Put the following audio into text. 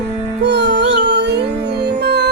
কই।